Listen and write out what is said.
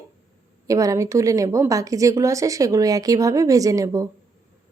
এবার আমি তুলে নেব। বাকি যেগুলো আছে সেগুলো একইভাবে ভেজে নেব।